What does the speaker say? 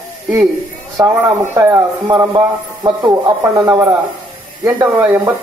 ಈ ಶ್ರಾವಣ ಮುಕ್ತಾಯ ಸಮಾರಂಭ ಮತ್ತು ಅಪ್ಪಣ್ಣನವರ 880.